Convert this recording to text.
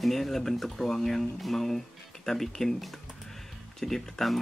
Ini adalah bentuk ruang yang mau kita bikin gitu. Jadi pertama